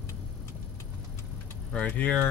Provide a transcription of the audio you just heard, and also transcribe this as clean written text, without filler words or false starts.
Right here.